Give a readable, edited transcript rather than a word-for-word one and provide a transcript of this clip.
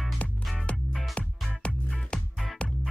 (no speech)